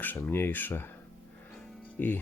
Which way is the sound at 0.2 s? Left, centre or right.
Left.